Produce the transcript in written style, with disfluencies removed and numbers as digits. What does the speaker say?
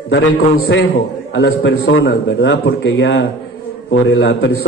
Dar el consejo a las personas, ¿verdad? Porque ya por la persona.